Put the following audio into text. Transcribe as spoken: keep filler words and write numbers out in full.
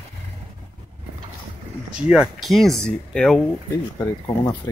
Dia quinze é o... Ih, peraí, tô com a mão na frente.